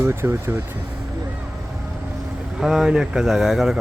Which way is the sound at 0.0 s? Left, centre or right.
Right.